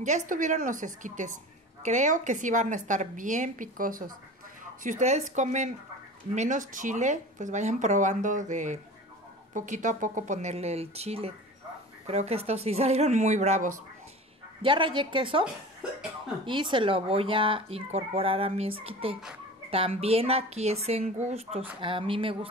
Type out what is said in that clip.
Ya estuvieron los esquites. Creo que sí van a estar bien picosos. Si ustedes comen menos chile, pues vayan probando de poquito a poco ponerle el chile. Creo que estos sí salieron muy bravos. Ya rallé queso y se lo voy a incorporar a mi esquite. También aquí es en gustos. A mí me gusta.